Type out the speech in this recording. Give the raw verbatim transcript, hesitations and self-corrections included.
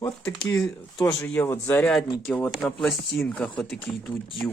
От такі теж є от зарядники, от на пластинках от такі йдуть.